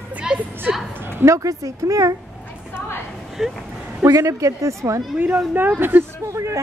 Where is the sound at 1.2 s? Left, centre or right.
Right.